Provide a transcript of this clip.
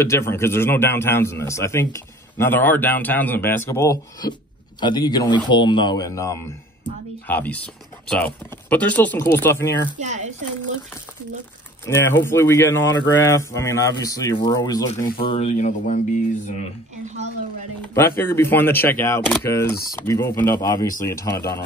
Different because there's no downtowns in this. I think, now there are downtowns in basketball. I think you can only pull them though in hobbies. So, but there's still some cool stuff in here. Yeah, it said look. Yeah, hopefully we get an autograph. I mean, obviously we're always looking for, you know, the Wembys and hollow Redding. But I figured it'd be fun to check out because we've opened up obviously a ton of Donruss.